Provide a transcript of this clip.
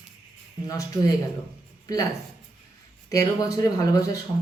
নষ্ট হয়ে গেল, প্লাস 13 বছরে ভালোবাসার।